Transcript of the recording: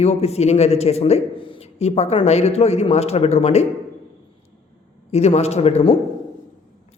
POP ceiling అయితే చేసింది. ఈ పక్కన నైరుతిలో ఇది మాస్టర్ బెడ్రూమ్ అండి. ఇది మాస్టర్ బెడ్రూము.